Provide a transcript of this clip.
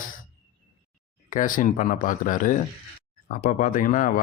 Cash in பண்ண பார்க்குறாரு. அப்போ பார்த்தீங்கன்னா.